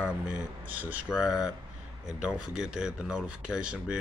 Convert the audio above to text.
Comment, subscribe, and don't forget to hit the notification bell.